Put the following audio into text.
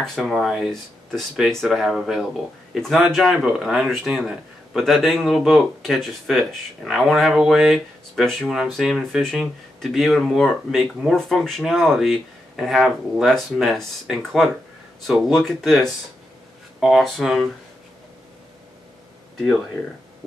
Maximize the space that I have available. It's not a giant boat, and I understand that, but that dang little boat catches fish, and I want to have a way, especially when I'm salmon fishing, to be able to make more functionality and have less mess and clutter. So look at this awesome deal here.